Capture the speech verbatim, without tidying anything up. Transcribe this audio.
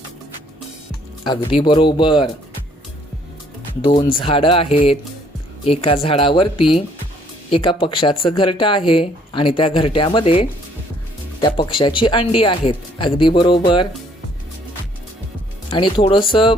अगदी बरोबर. दोन झाडं आहेत. एका झाडावरती एका पक्षाचं घरटं आहे आणि त्या घरट्यामध्ये त्या पक्षाची अंडी आहेत. अगदी बरोबर. आणि थोडंसं.